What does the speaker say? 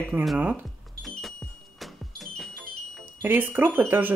Минут. Рис крупы тоже.